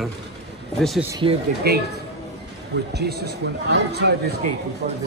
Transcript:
This is here the gate, where Jesus went outside this gate. We call it the